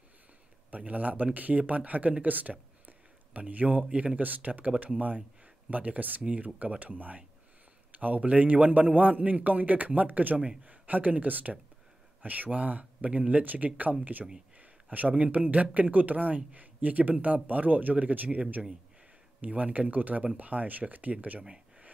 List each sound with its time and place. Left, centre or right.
0.7 s speech: right
14.6 s a sound: right
15.3 s speech: right
19.4 s speech: right